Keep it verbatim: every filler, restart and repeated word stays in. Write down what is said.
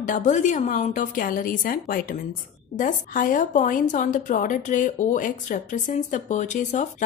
Double the amount of calories and vitamins. Thus, higher points on the product ray O X represents the purchase of